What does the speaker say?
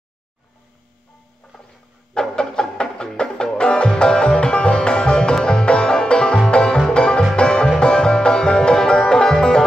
1, 2, 3, 4.